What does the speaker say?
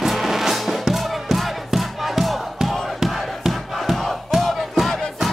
Oben bleiben, Sag mal hoch! Oben bleiben, sag mal hoch! Oben bleiben, sag